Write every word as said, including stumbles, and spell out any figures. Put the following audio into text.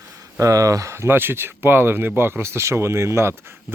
Е, значить, паливний бак розташований над.